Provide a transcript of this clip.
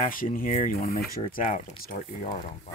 In here, you want to make sure it's out. Don't start your yard on fire.